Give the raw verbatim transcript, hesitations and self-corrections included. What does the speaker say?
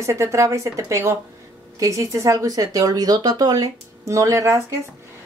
Se te traba y se te pegó, que hiciste algo y se te olvidó tu atole, no le rasques.